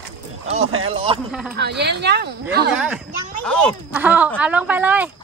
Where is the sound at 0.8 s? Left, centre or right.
Centre.